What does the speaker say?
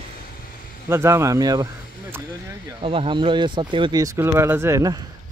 ल जाऊँ हामी अब। अब हाम्रो यो सत्यवती स्कुलबाट चाहिँ होइन।